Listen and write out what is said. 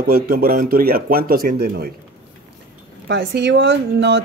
Acueducto en Buenaventura y a cuánto ascienden hoy? Pasivos no.